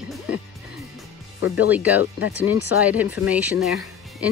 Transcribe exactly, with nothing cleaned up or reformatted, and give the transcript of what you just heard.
For Billy Goat, that's an inside information there.